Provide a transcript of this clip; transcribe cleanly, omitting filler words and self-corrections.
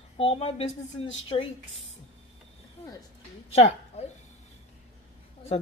All my business in the streets. Shut up. So.